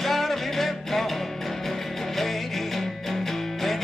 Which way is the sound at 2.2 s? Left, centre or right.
Centre.